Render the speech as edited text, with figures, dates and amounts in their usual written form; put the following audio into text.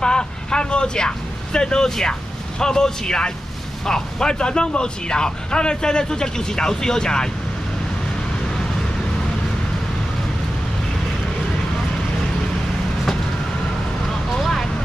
烘好食，煎好食，好无刺来，吼，完全拢无刺啦吼。啊，个煎的出只就是头水好食来。蚵仔。